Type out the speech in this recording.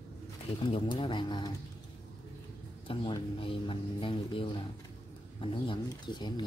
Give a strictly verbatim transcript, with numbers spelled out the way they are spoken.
Thì công dụng của lá vàng là trong mình thì mình đang review là mình hướng dẫn chia sẻ.